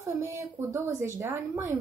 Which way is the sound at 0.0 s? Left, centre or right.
Right.